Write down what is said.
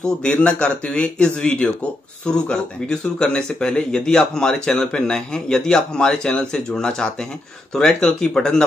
तो देर न करते हुए इस वीडियो को शुरू करते हैं। वीडियो शुरू करने से पहले यदि आप हमारे चैनल पर नए हैं, यदि आप हमारे चैनल से जुड़ना चाहते हैं तो रेड कलर की बटन।